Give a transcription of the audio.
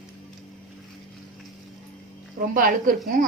ரொம்ப அழுக்கு இருக்கும்.